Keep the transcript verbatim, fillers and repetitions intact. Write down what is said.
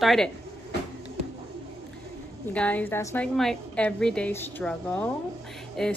Start it. You guys, that's like my everyday struggle, is